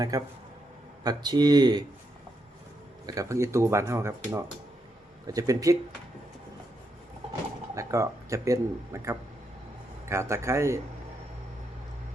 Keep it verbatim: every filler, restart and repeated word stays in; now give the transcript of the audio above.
นะครับ ผักชี แล้วก็ผักอีตูบานเฮาครับพี่น้อง ก็จะเป็นพริก แล้วก็จะเป็นนะครับ ข่าตะไคร้